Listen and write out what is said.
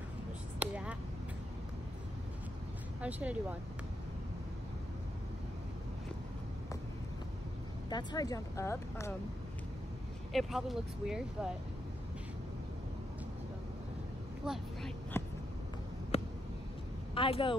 Let's just do that. I'm just gonna do one. That's how I jump up. It probably looks weird, but left, right, left. I go